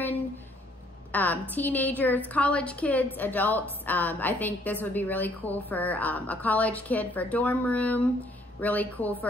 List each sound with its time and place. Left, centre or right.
1.1 s a woman's voice: centre